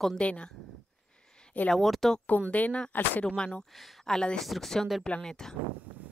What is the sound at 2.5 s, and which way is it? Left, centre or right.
Speech, left.